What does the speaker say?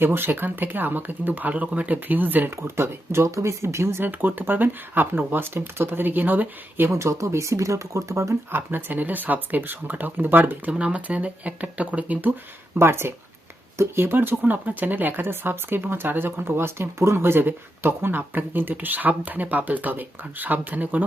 এবং সেখান থেকে আমাকে কিন্তু ভালো রকম একটা ভিউজ জেনারেট করতে হবে। যত বেশি ভিউজ জেনারেট করতে পারবেন আপনার ওয়াচ টাইম তত তাড়াতাড়ি গেন হবে এবং যত বেশি ভিডিও আপলোড করতে পারবেন আপনার চ্যানেলের সাবস্ক্রাইবের সংখ্যাটাও কিন্তু বাড়বে। যেমন আমার চ্যানেলে একটা একটা করে কিন্তু বাড়ছে। তো এবার যখন আপনার চ্যানেলে 1000 সাবস্ক্রাইব এবং 4000 ঘন্টা ওয়াচ টাইম পূরণ হয়ে যাবে, তখন আপনাকে কিন্তু একটু সাবধানে পা ফেলতে হবে, কারণ সাবধানে কোনো